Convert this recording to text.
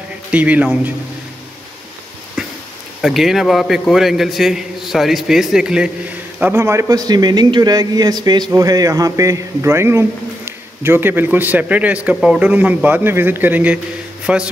TV lounge. Again अब आप एक और एंगल से सारी स्पेस देख लें। अब हमारे पास रिमेनिंग जो रह गई है स्पेस वो है यहाँ पे ड्राइंग रूम, जो कि बिल्कुल सेपरेट है। इसका पाउडर रूम हम बाद में विज़िट करेंगे। फर्स्ट।